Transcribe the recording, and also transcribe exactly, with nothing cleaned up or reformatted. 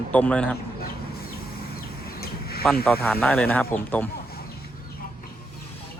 ตมเลยนะครับ ปั้นเตาถ่านได้เลยนะครับ ผมตม